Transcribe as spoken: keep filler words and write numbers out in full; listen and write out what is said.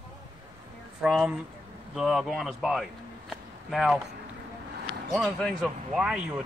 from the iguana's body. Now, one of the things of why you would